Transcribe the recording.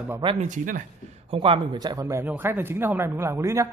Phẩm Redmi 9 này này. Hôm qua mình phải chạy phần mềm cho một khách thì chính là hôm nay mình làm clip nhá.